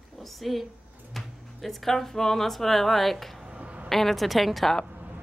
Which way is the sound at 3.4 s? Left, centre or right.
Right.